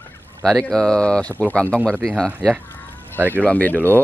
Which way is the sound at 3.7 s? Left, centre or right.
Right.